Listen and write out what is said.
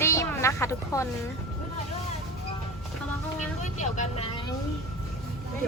จิ้มนะคะทุกคน กินก๋วยเตี๋ยวกันไหม?